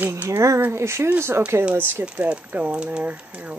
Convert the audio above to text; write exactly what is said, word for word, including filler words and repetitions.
Here issues. Okay, let's get that going there. There.